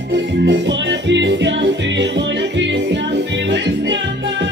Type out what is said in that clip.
Моя квітка, ти, моя квітка, ти весняна.